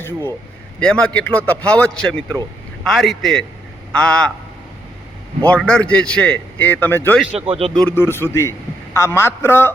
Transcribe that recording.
જુઓ, બેમાં કેટલો તફાવત છે મિત્રો. આ રીતે આ બોર્ડર જે છે એ તમે જોઈ શકો છો દૂર દૂર સુધી. આ માત્ર.